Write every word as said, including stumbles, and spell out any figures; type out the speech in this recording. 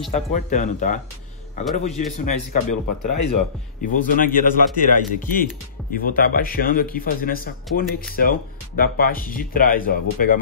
Tá cortando, tá? Agora eu vou direcionar esse cabelo pra trás, ó, e vou usando a guia das laterais aqui e vou tá abaixando aqui, fazendo essa conexão da parte de trás, ó. Vou pegar